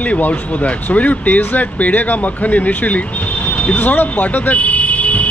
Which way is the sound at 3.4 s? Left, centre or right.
Left.